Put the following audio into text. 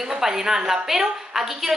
Tengo para llenarla, pero aquí quiero